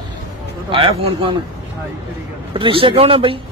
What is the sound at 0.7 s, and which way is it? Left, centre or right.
Speech, centre.